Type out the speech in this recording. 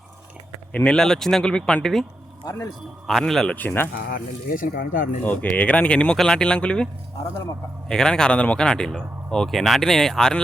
ఎన్ని నెలలు వచ్చింది అంకుల్ మీకు పంట ఇది? 6 నెలలు. 6 నెలలు వచ్చిందా? 6 నెలలు వేసిన కానీ 6 నెలలు. ఓకే. ఎకరానికి ఎన్ని మొక్కలు నాటిల్లు అంకుల్ ఇవి? 600 మొక్క. ఎకరానికి 600 మొక్క నాటిల్లు. ఓకే. నాటిన 6 నెలల.